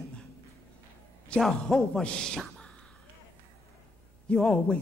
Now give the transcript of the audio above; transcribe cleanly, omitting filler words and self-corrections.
Jehovah Shammah. You always.